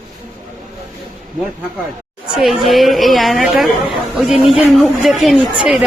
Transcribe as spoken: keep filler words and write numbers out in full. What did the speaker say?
এই যে এই আয়নাটা, ওই যে নিজের মুখ দেখে নিচ্ছে।